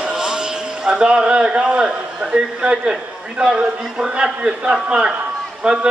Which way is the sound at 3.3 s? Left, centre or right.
Centre.